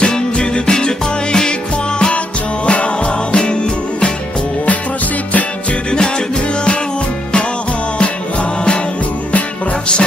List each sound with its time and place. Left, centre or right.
0.0 s music: left
5.9 s music: left